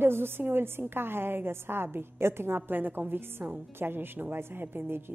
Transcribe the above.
O Senhor, Ele se encarrega, sabe? Eu tenho uma plena convicção que a gente não vai se arrepender disso.